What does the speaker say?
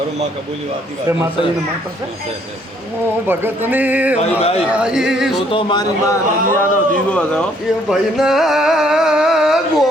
છે માતાજીની માતા છે. હું ભગતની ભાઈ ભાઈ, તો મારી માં દુનિયાનો દીવો છે હો. એ ભાઈના.